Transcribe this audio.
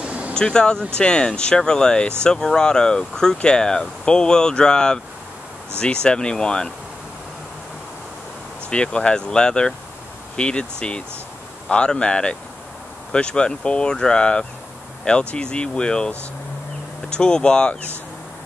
2010 Chevrolet Silverado Crew Cab four-wheel drive Z71. This vehicle has leather, heated seats, automatic, push-button four-wheel drive, LTZ wheels, a toolbox,